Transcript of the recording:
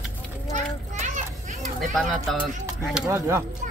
Đây bán nó tao.